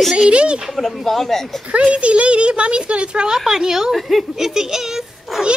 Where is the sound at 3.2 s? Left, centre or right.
Centre.